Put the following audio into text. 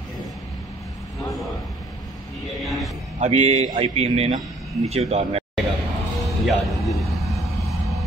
अब ये आईपी हमने ना नीचे उतारना है। या ये।